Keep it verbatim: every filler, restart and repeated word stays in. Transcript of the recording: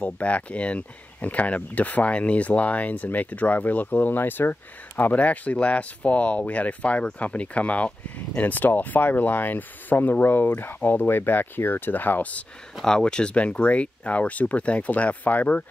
Back in and kind of define these lines and make the driveway look a little nicer. Uh, but actually last fall we had a fiber company come out and install a fiber line from the road all the way back here to the house, uh, which has been great. Uh, we're super thankful to have fiber.